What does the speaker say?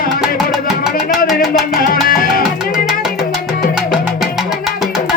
ஒரு தானே தன்னானே.